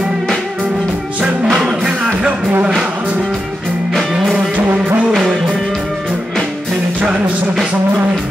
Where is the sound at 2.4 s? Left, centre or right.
Right.